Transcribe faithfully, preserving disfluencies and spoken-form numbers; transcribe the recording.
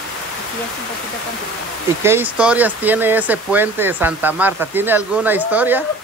Y sí es un poquito complicado. ¿Y qué historias tiene ese puente de Santa Marta? ¿Tiene alguna historia?